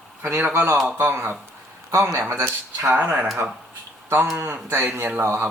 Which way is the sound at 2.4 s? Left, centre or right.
Right.